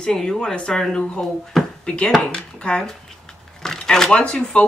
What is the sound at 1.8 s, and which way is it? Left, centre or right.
Speech, left.